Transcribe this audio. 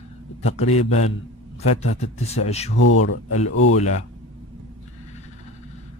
تقريبا فترة ال9 شهور الأولى.